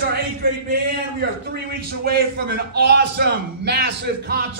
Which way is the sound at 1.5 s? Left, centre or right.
Right.